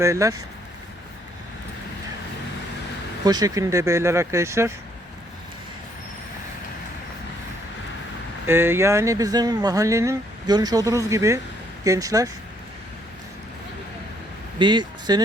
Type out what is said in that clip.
Beyler. Bu şekilde beyler arkadaşlar. Yani bizim mahallenin görmüş olduğunuz gibi gençler bir sene.